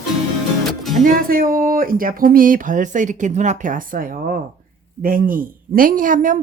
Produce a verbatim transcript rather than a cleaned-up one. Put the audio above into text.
안녕하세요. 이제 봄이 벌써 이렇게 눈앞에 왔어요. 냉이, 냉이 하면